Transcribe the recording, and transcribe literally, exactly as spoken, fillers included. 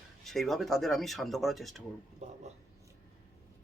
সেইভাবে তাদের আমি শান্ত করার চেষ্টা করব। বাবা।